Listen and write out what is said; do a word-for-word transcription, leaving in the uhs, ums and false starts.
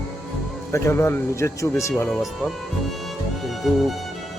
তাকে আমার নিজের চেয়েও বেশি ভালোবাসতাম, কিন্তু।